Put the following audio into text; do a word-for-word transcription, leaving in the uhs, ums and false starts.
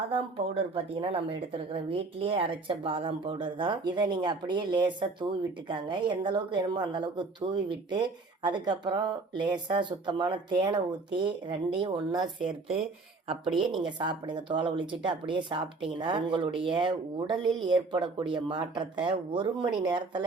பாதாம் பவுடர் பார்த்தீங்கன்னா நம்ம எடுத்துருக்கிறோம். வீட்லேயே அரைச்ச பாதாம் பவுடர் தான். இதை நீங்கள் அப்படியே லேசாக தூவி விட்டுக்காங்க. எந்த அளவுக்கு வேணுமோ அந்த அளவுக்கு தூவி விட்டு அதுக்கப்புறம் லேசாக சுத்தமான தேனை ஊற்றி ரெண்டையும் ஒன்றா சேர்த்து அப்படியே நீங்கள் சாப்பிடுங்க. தோலை உளிச்சிட்டு அப்படியே சாப்பிட்டீங்கன்னா உங்களுடைய உடலில் ஏற்படக்கூடிய மாற்றத்தை ஒரு மணி நேரத்தில்.